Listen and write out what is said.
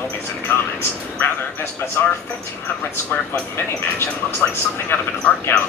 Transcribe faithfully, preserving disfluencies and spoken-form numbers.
Movies and comics. Rather, this bizarre fifteen hundred square foot mini mansion looks like something out of an art gallery.